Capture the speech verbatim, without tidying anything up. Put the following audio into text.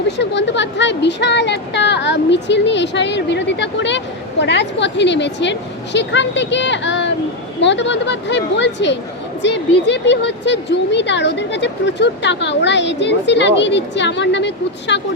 অভিষেক বন্দ্যোপাধ্যায় বিশাল একটা আহ, মিছিল নিয়ে এসআইয়ের বিরোধিতা করে রাজপথে নেমেছেন। সেখান থেকে আহ, মমতা বন্দ্যোপাধ্যায় বলছেন যে বিজেপি হচ্ছে জমিদার, ওদের কাছে প্রচুর টাকা, ওরা এজেন্সি লাগিয়ে দিচ্ছে, আমার নামে কুৎসা।